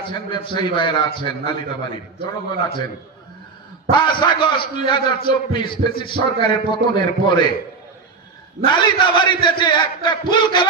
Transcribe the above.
আছেন, ব্যবসায়ী ভাইয়েরা আছেন, নালিতাবাড়ির জনগণ আছেন। 5 আগস্ট 2024 ফ্যাসিস্ট সরকারের পতনের পরে নালিতাবাড়িতে যে একটা ফুল।